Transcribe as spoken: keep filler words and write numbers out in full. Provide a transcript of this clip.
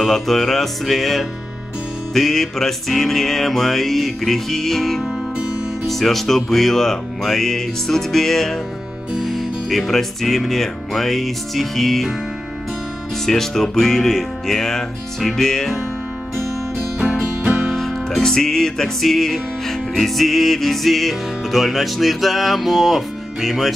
Золотой рассвет, ты прости мне мои грехи, все, что было в моей судьбе. Ты прости мне мои стихи, все, что были не о тебе. Такси, такси, вези, вези вдоль ночных домов, мимо.